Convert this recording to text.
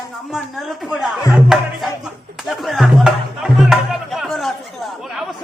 எங்க அம்மா நெருப்புடா. எப்படா சொல்றா? எப்படா சொல்றா? ஒரு அவசர.